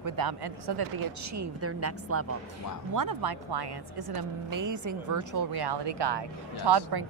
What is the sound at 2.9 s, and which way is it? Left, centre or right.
A woman's voice, right.